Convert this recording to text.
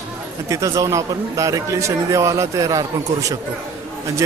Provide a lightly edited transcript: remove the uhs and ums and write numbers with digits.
आणि तिथं जाऊन आपण डायरेक्टली शनिदेवाला ते अर्पण करू शकतो. आणि जे